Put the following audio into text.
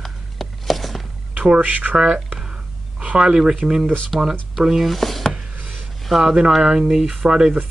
Tourist Trap. Highly recommend this one, it's brilliant. Then I own the Friday the